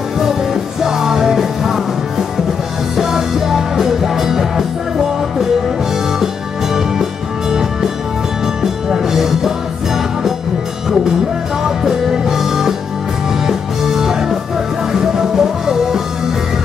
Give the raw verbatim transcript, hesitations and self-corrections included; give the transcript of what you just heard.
Cominciare a piene da casse vuote e rimbalziamo con le note per lo spettacolo.